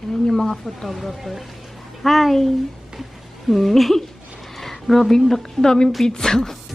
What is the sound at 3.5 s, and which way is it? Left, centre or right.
A woman's voice, centre.